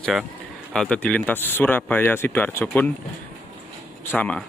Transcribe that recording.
Halte di lintas Surabaya Sidoarjo pun sama.